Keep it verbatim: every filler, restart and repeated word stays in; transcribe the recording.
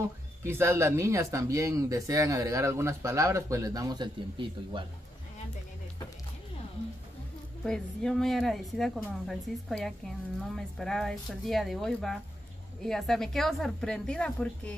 Quizás las niñas también desean agregar algunas palabras, pues les damos el tiempito igual. Pues yo muy agradecida con don Francisco, ya que no me esperaba esto el día de hoy, va. Y hasta me quedo sorprendida porque